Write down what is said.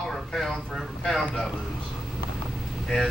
A pound for every pound I lose. And